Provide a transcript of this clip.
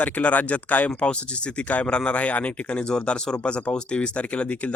तारखेला राज्यात कायम पावसाची स्थिती कायम राहणार आहे. अनेक ठिकाणी जोरदार स्वरूपाचा पाऊस 23 तारखेला देखील.